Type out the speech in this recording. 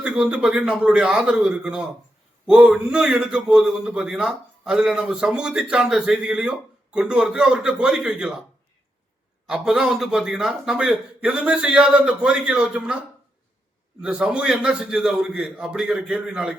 வந்து பார்த்தீங்கன்னா நம்மளுடைய ஆதரவு இருக்கணும். இன்னும் எடுக்கும் போது வந்து பார்த்தீங்கன்னா அதுல நம்ம சமூகத்தை சார்ந்த செய்திகளையும் கொண்டு வரதுக்கு அவர்கிட்ட கோரிக்கை வைக்கலாம். அப்பதான் வந்து பார்த்தீங்கன்னா நம்ம எதுவுமே செய்யாத அந்த கோரிக்கையில வச்சோம்னா இந்த சமூகம் என்ன செஞ்சது அவருக்கு அப்படிங்கிற கேள்வி நாளைக்கு.